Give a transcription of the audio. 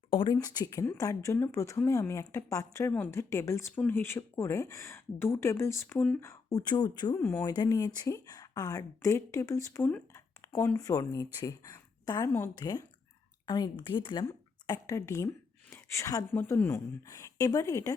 Orange chicken, তার জন্য প্রথমে আমি একটা পাত্রের মধ্যে টেবিল স্পুন হিসেব করে 2 টেবিল স্পুন উঁচু উঁচু ময়দা নিয়েছি আর 1.5 table spoon cornflour নিয়েছি। তার মধ্যে আমি দিয়ে দিলাম একটা ডিম, স্বাদ মতো নুন। এবারে এটা